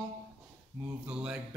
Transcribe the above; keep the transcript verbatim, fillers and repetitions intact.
Move the leg.